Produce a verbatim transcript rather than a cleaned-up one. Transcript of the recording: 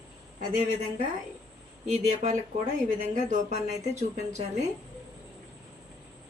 అదేవిధంగా ఈ దీపాలకు కూడా ఈ విధంగా ధూపాన్ని అయితే చూపించాలి.